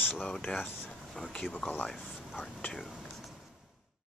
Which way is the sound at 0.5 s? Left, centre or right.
Left.